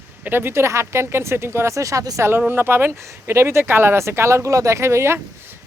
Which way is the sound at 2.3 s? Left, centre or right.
Right.